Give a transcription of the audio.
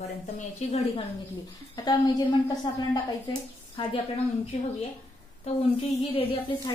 पर्यंत मी याची घडी घालून घेतली. आता मेजरमेंट कसं आपल्याला टाकायचंय, हा जी आपल्याला उंची हवी आहे तर उंची जी रेडी आपली.